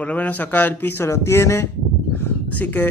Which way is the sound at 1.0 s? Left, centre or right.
Left.